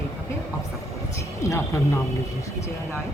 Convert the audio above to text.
এইভাবে অবজার্ভ করেছি। আপনার নাম লিখে। বিজয়া রায়।